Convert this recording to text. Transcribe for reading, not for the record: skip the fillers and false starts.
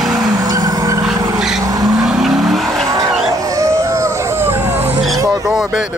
Start going back to